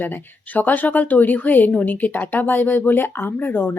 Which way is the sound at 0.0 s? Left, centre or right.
Left.